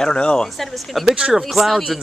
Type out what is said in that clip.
I don't know. They said it was going to be A mixture of clouds partly sunny. and